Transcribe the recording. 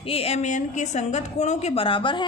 AMN के संगत कोणों के बराबर हैं।